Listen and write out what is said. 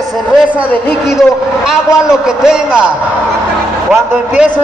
Cerveza, de líquido, agua, lo que tenga. Cuando empiece.